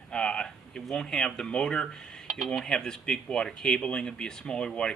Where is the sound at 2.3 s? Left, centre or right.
Centre.